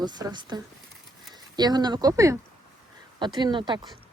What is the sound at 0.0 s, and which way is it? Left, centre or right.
A woman's voice, centre.